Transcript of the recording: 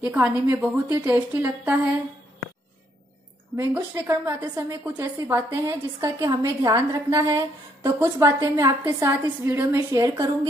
ये खाने में बहुत ही टेस्टी लगता है। मैंगो श्रीखंड बनाते समय कुछ ऐसी बातें हैं जिसका कि हमें ध्यान रखना है, तो कुछ बातें मैं आपके साथ इस वीडियो में शेयर करूंगी।